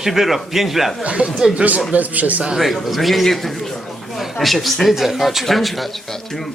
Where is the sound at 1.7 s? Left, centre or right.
Right.